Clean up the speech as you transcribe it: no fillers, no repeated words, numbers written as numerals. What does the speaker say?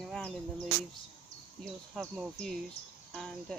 Around in the leaves, you'll have more views and